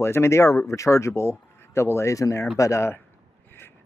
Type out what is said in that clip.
A's. I mean, they are rechargeable double A's in there, but